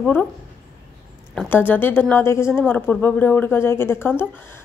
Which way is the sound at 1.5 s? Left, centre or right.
Left.